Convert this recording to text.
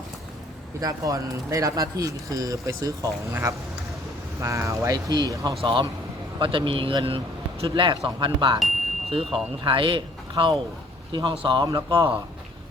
พิธากรได้รับหน้าที่คือไปซื้อของนะครับ มาไว้ที่ห้องซ้อม ก็จะมีเงินชุดแรก 2,000 บาท ซื้อของใช้เข้าที่ห้องซ้อมแล้วก็